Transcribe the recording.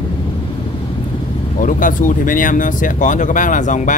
Ổ đúc cao su thì bên em nó sẽ có cho các bác là dòng 3.